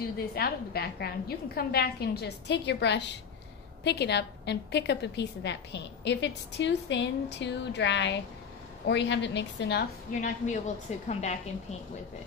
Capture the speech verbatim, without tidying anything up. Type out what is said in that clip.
Do this out of the background, you can come back and just take your brush, pick it up, and pick up a piece of that paint. If it's too thin, too dry, or you haven't mixed enough, you're not gonna be able to come back and paint with it.